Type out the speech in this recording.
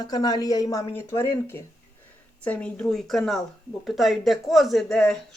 На каналі "Я і мамині тваринки". Це мій другий канал, бо питають, де кози, де.